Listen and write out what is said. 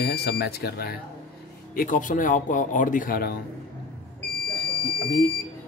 है, सब मैच कर रहा है। एक ऑप्शन मैं आपको और दिखा रहा हूँ कि अभी।